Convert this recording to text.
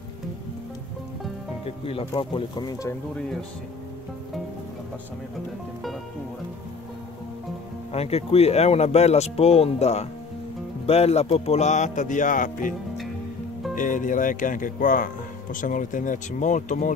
Anche qui la propoli comincia a indurirsi, l'abbassamento delle temperature. Anche qui è una bella sponda, bella popolata di api, e direi che anche qua possiamo ritenerci molto molto